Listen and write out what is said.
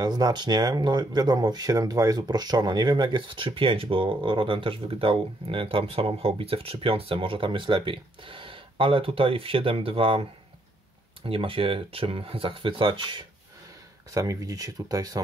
Znacznie, no wiadomo, w 7.2 jest uproszczona. Nie wiem, jak jest w 3.5, bo Roden też wydał tam samą haubicę w 3.5, może tam jest lepiej. Ale tutaj w 7.2 nie ma się czym zachwycać. Sami widzicie, tutaj są